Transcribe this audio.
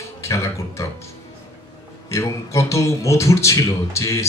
খেলা করতাম এবং কত মধুর ছিল যে।